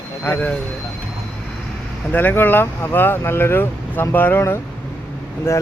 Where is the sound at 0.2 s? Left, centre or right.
Left.